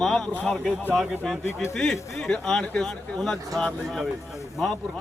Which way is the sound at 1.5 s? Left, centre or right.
Left.